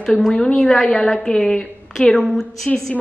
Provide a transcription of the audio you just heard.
Estoy muy unida y a la que quiero muchísimo.